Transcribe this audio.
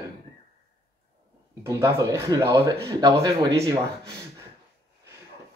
Un puntazo, ¿eh? La voz es buenísima.